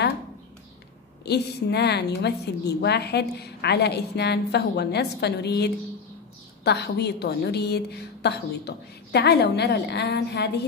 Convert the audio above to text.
2، يمثل لي 1 على 2 فهو نصف، فنريد تحويطه، نريد تحويطه. تعالوا نرى الآن هذه.